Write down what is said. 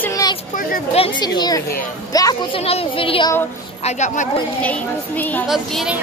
Max Porker Benson here, back with another video. I got my boy Nate with me. Let's get it.